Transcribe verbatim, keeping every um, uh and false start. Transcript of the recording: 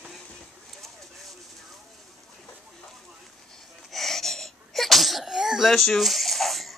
Bless you.